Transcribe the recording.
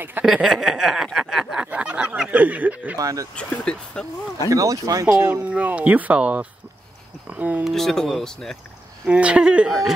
Find it. Dude, it fell off. I can only find two. Oh no. You fell off. Oh, no. Just a little snack. Yeah.